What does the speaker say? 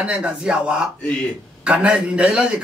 Nenga nzyawa. Ĩĩ. Kana ĩvinda yĩla.